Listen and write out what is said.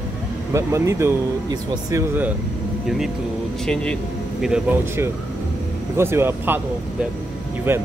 But money though is for sales. You need to change it with a voucher because you are part of that event.